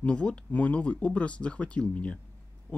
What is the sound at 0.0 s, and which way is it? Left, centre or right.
Speech, centre.